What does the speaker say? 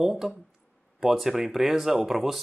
Conta, pode ser para a empresa ou para você.